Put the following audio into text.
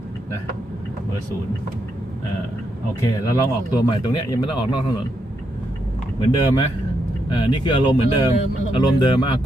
นะเบอร์0โอเค แล้วลองออกตัวใหม่ตรงเนี้ยยังไม่ต้องออกนอกถนน เหมือนเดิมไหมนี่คืออารมณ์เหมือนเดิม อารมณ์เดิมอ่ะ